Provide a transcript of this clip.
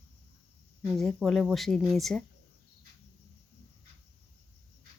নিজে কোলে বসিয়ে নিয়েছে।